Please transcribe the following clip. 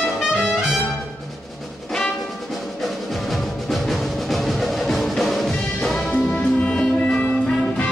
(no speech)